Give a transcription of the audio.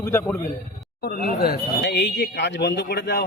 সুবিধা করবেন। এই যে কাজ বন্ধ করে দেওয়া।